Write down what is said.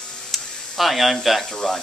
Hi, I'm Dr. Rod.